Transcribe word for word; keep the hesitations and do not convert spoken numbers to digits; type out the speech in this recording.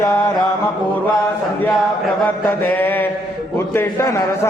रामपूर्वा सन्ध्या प्रवर्तते। उत्तिष्ठ नरस।